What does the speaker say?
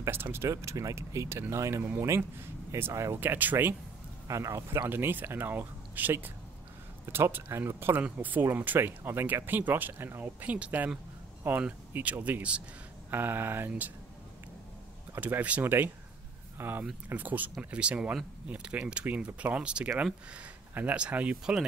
The best time to do it, between like 8 and 9 in the morning, is I'll get a tray and I'll put it underneath and I'll shake the tops and the pollen will fall on the tray. I'll then get a paintbrush and I'll paint them on each of these. And I'll do that every single day. And of course on every single one, you have to go in between the plants to get them. And that's how you pollinate.